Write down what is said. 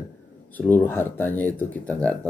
seluruh hartanya itu kita nggak tahu.